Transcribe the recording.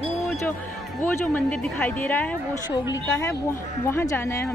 वो जो मंदिर दिखाई दे रहा है वो शोगली का है, वो वहाँ जाना है।